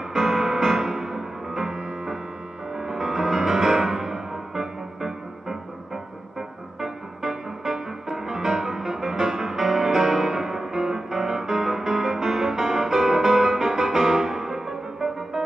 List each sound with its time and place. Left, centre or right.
0.1 s music: centre
6.8 s music: centre